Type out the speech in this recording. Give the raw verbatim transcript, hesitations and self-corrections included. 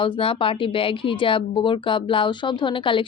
না, party bag, হিজাব, বোরকা, ব্লাউজ সব ধরনের কালেকশন।